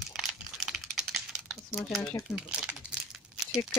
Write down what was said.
Posmožeme všechno.